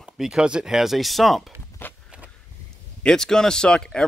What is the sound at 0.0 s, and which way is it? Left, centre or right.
Speech, centre.